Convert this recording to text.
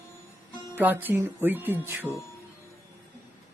প্রাচীন ঐতিহ্য।